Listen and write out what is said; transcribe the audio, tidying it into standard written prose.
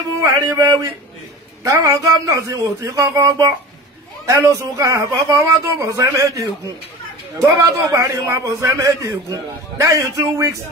Buhari bẹ́ wí táwọn gómìnà tí wò ti kọ́kọ́ gbọ́ ẹ lóṣù kan àkọ́kọ́ wá tó bọ̀sẹ̀ 2 kù, tó bá tó parí wọn bọ̀sẹ̀ 2 kù lẹ́yìn 2 weeks.